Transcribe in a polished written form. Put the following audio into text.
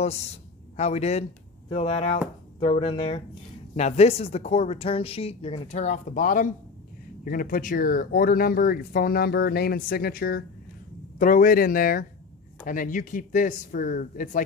Us how we did. Fill that out, throw it in there. Now this is the core return sheet. You're gonna tear off the bottom. You're gonna put your order number, your phone number, name and signature, throw it in there, and then you keep this for, it's like